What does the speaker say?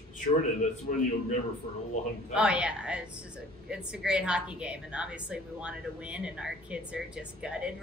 Shorna, that's one you'll remember for a long time. Oh yeah, it's a great hockey game, and obviously we wanted to win, and our kids are just gutted.